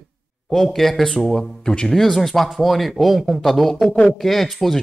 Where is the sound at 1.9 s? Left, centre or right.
Centre.